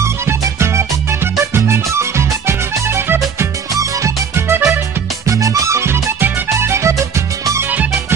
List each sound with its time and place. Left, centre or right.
0.0 s music: right
4.5 s music: right
5.2 s music: right